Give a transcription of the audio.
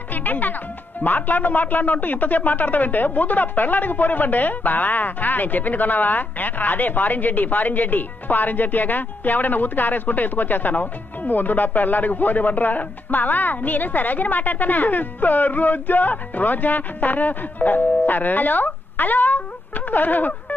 తిట్టేస్తాను. మాట్లాడను మాట్లాడను అంటూ ఇంతసేపు మాట్లాడతావంటే ముందు నా పెళ్ళానికి పోనివ్వండి. బావా, నేను చెప్పింది కొన్నావా? అదే ఫారిన్ జడ్డి, ఫారిన్ జడ్డి. ఫారిన్ జట్టియాగా ఎవడైనా ఉతికి ఆరేసుకుంటే ఎత్తుకొచ్చేస్తాను. ముందు నా పెళ్ళానికి పోనివ్వండిరా. మావా, నేను సరోజని మాట్లాడుతున్నా. సరోజా, రోజా, sir sir. Hello hello. Sir.